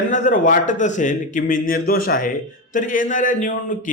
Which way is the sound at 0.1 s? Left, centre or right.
Left.